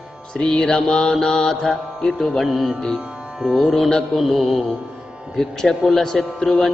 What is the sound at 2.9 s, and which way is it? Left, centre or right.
Music, right.